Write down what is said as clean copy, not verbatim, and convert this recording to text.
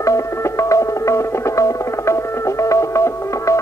(no speech)